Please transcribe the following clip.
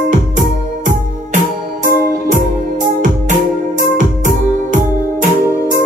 (no speech)